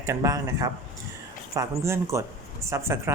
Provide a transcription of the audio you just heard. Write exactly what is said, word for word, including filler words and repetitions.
กันบ้างนะครับ ฝากเพื่อนๆกด Subscribe.